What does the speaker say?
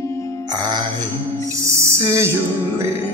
I see you.